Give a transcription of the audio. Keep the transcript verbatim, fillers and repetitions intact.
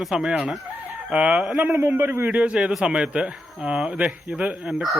സമയമാണ്. നമ്മൾ മുമ്പൊരു വീഡിയോ ചെയ്ത സമയത്ത്, ആ, ഇതേ ഇത് എന്റെ.